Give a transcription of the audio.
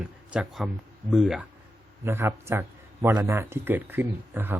จากความเบื่อ นะครับ จากมรณะที่เกิดขึ้นนะครับ